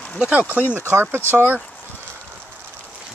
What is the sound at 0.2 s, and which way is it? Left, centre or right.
Speech, right.